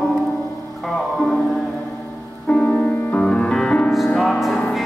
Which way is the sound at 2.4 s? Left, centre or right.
Centre.